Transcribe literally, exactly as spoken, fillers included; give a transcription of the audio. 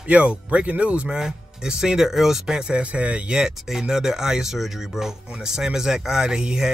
Yo, breaking news, man. It seems that Errol Spence has had yet another eye surgery, bro, on the same exact eye that he had.